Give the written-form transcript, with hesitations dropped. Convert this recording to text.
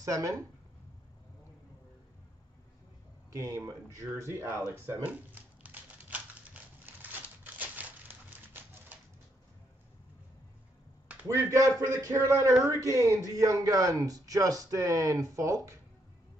Semin. Game jersey, Alex Semin. We've got for the Carolina Hurricanes, Young Guns, Justin Falk.